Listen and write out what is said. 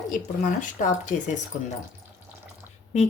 ఇప్పుడు మనం స్టాప్ చేసేసుకుందాం. మీకు.